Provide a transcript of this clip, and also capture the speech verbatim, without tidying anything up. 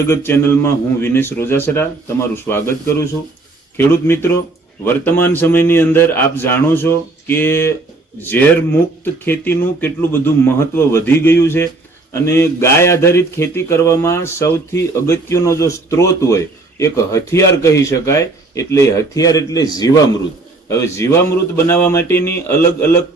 જગત ચેનલમાં હું વિનેશ રોજાસરા તમારું સ્વાગત કરું છું. ખેડૂત મિત્રો, વર્તમાન સમયની અંદર આપ જાણો છો કે ઝેર મુક્ત ખેતીનું કેટલું બધું મહત્વ વધી ગયું છે અને ગાય આધારિત ખેતી કરવામાં સૌથી અગત્યનો જો સ્ત્રોત હોય, એક હથિયાર કહી શકાય, એટલે હથિયાર એટલે જીવામૃત. હવે જીવામૃત બનાવવા માટેની અલગ અલગ